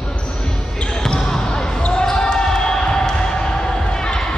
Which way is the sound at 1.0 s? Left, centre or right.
Centre.